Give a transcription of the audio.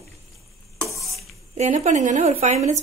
இது என்ன பண்ணுங்கன்னா ஒரு 5 மினிட்ஸ்.